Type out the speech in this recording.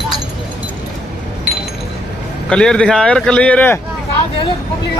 Clear दिखाया कर, clear है।